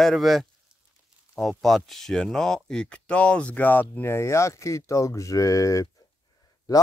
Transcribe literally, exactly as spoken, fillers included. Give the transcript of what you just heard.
Przerwy. O, patrzcie, no i kto zgadnie, jaki to grzyb?